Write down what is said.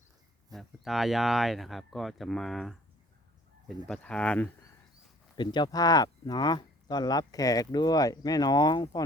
และคุณตายายนะครับ ก็จะมา เป็นประธาน เป็นเจ้าภาพเนาะต้อนรับแขกด้วยแม่น้องพ่อ